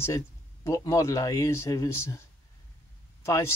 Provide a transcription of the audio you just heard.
Said, what model are you? So it was 5.